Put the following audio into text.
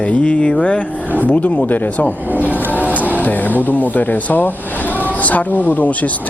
이외 모든 모델에서 사륜구동 시스템.